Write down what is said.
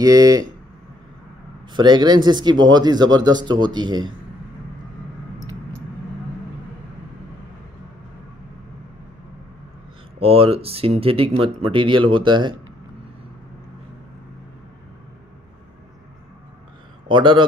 ये फ्रेगरेंस इसकी बहुत ही ज़बरदस्त होती है। और सिंथेटिक मटेरियल होता है। ऑर्डर।